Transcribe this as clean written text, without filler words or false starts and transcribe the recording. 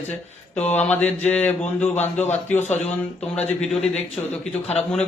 তো আমাদের যে বন্ধু বান্ধব আত্মীয় স্বজন তোমরা যে ভিডিওটি দেখছো, তো কিছু খারাপ মনে